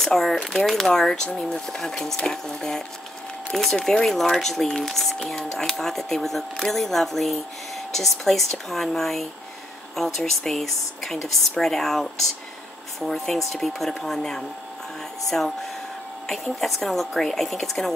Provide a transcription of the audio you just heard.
Are very large. Let me move the pumpkins back a little bit. These are very large leaves, and I thought that they would look really lovely just placed upon my altar space, kind of spread out for things to be put upon them. So I think that's going to look great. I think it's going to